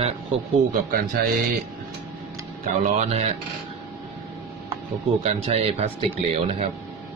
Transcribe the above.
ควบคู่กับการใช้ กาวร้อนนะฮะ ควบคู่การใช้พลาสติกเหลวนะครับ